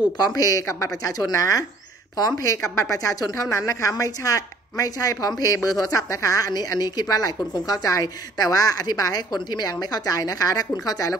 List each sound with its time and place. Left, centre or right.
0.2 s a woman's voice: left